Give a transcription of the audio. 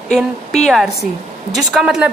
in PRC, जिसका मतलब।